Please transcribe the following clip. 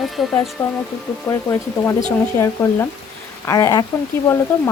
সমস্ত কাজকর্ম টুকটুক করে করেছি, তোমাদের সঙ্গে শেয়ার করলাম। আর এখন কি বলো তো,